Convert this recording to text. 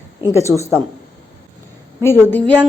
ఇంకా చూస్తాం. మీరు దివ్యాంగ.